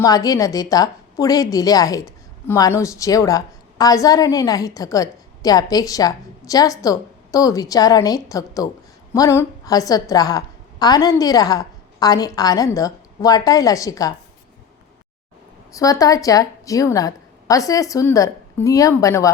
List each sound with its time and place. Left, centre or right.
0.0 s a woman's voice: centre
15.7 s a woman's voice: centre